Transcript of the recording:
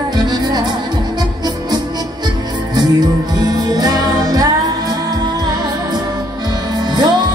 Iubira mea.